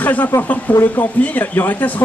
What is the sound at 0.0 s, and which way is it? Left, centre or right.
Speech, left.